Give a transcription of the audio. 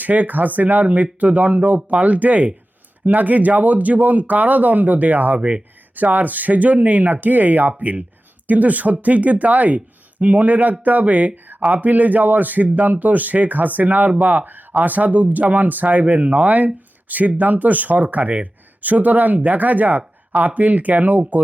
শেখ হাসিনার মৃত্যুদণ্ড পাল্টে নাকি যাবজ্জীবন কারাদণ্ড দেয়া হবে, আর সেজন্যেই নাকি এই আপিল। কিন্তু সত্যি কি তাই? মনে রাখতে হবে, আপিলে যাওয়ার সিদ্ধান্ত শেখ হাসিনার বা আসাদুজ্জামান সাহেবের নয়, সিদ্ধান্ত সরকারের। সুতরাং দেখা যাক আপিল কেন।